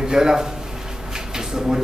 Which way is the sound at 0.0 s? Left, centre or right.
Centre.